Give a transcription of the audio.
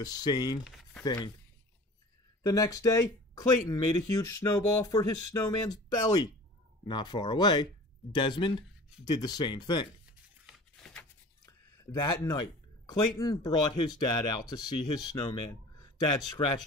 The same thing. The next day, Clayton made a huge snowball for his snowman's belly. Not far away, Desmond did the same thing. That night, Clayton brought his dad out to see his snowman. Dad scratched